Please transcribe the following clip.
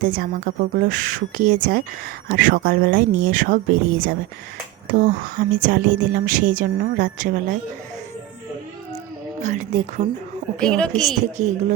জামা কাপড়গুলো শুকিয়ে যায় আর সকালবেলায় নিয়ে সব বেরিয়ে যাবে। তো আমি চালিয়ে দিলাম সেই জন্য রাত্রেবেলায়। আর দেখুন ওকে অফিস থেকে এগুলো।